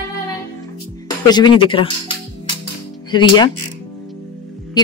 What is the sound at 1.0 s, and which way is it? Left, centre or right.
Speech, centre.